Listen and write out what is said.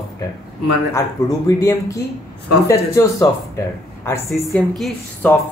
মানে আর রুবিডিয়াম কি? ওটার চেয়েও সফটার। আর সিসিয়াম কি? সফট।